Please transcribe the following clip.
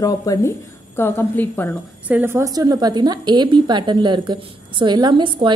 Draw பண்ணி complete பண்ணணும். So இதில் ஃபர்ஸ்ட் ஒன்ல பார்த்தீங்கன்னா ஏபி பேட்டர்னில் இருக்குது. ஸோ எல்லாமே ஸ்கொயர்.